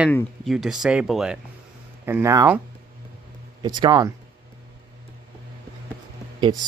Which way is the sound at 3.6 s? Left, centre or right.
Centre.